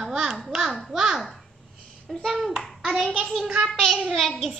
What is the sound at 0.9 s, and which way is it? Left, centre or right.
Babbling, centre.